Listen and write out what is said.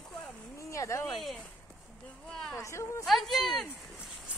Меня давай. 3, 2, 1.